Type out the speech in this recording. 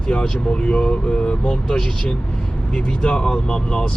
İhtiyacım oluyor. Montaj için bir vida almam lazım.